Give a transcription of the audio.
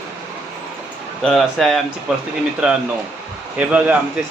तर असं आहे आमची परिस्थिती मित्रांनो. हे बघा आमचे.